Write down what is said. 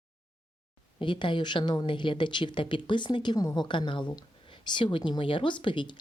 Вітаю шановних глядачів та підписників мого каналу. Сьогодні моя розповідь.